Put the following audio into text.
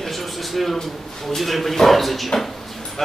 Если аудитория понимает, зачем.